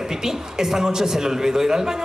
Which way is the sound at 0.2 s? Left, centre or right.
Centre.